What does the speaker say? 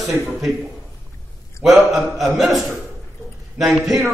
For people. Well, a minister named Peter